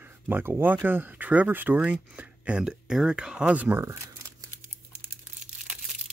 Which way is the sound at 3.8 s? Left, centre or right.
Right.